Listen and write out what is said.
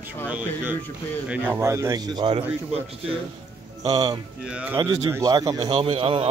Really good. And your All right, thank you, Vida. Read books to you? Can I just do black on the helmet? I don't.